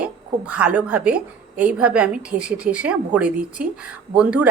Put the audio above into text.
খুব ভালোভাবে এইভাবে আমি ঠেসে ঠেসে ভরে দিচ্ছি। বন্ধুরা।